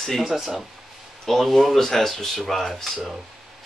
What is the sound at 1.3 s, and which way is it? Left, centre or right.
Speech, centre.